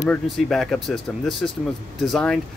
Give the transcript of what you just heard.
Emergency backup system. This system was designed